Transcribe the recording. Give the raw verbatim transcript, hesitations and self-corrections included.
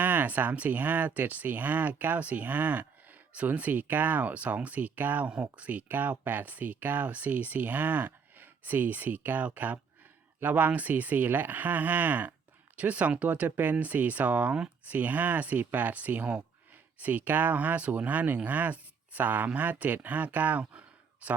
ห้า สาม สี่ ห้า เจ็ด สี่ ห้า เก้า สี่ ห้า ศูนย์ สี่ เก้า สอง สี่ เก้า หก สี่ เก้า แปด สี่ เก้า สี่ สี่ ห้า สี่ สี่ เก้า ครับ ระวัง สี่ สี่ และ ห้า ห้า ชุด สอง ตัวจะเป็น สี่ สอง สี่ ห้า สี่ แปด สี่ หก สี่ เก้า ห้า ศูนย์ ห้า หนึ่ง ห้า สาม ห้า เจ็ด ห้า เก้า